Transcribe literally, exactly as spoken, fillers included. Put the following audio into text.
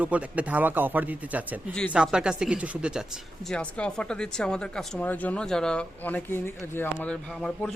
উপর একটা ধামাকা অফার দিতে চাচ্ছেন। জি, জি, আপনার কাছ থেকে কিছু শুনতে চাচ্ছি। জি, আজকে অফারটা দিচ্ছি আমাদের কাস্টমারের জন্য, যারা অনেকেই যে আমাদের আমার।